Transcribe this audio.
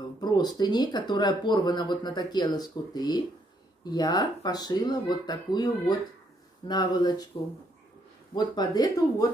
Простыни, которая порвана вот на такие лоскуты, я пошила вот такую вот наволочку. Вот под эту вот.